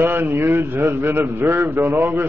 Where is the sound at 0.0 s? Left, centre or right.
Right.